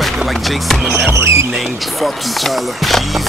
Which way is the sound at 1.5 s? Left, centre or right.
Centre.